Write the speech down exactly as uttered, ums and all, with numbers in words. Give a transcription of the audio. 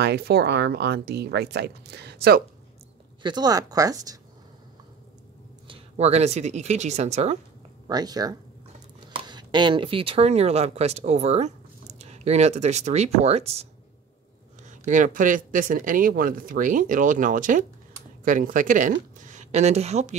My forearm on the right side. So here's the LabQuest. We're gonna see the E K G sensor right here. And if you turn your LabQuest over, you're gonna note that there's three ports. You're gonna put it, this in any one of the three. It'll acknowledge it. Go ahead and click it in. And then to help you